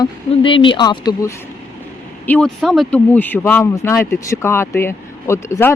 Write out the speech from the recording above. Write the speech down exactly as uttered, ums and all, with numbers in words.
Ну, де мій автобус? І от саме тому, що вам, знаєте, чекати, от зараз.